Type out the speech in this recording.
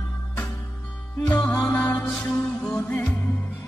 너 하나로 충분해.